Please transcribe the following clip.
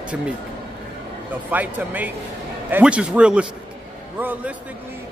To make. The fight to make, which is realistic. Realistically,